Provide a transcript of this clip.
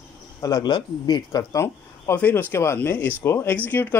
अलग अलग बीट करता हूँ और फिर उसके बाद में इसको एग्जीक्यूट कर।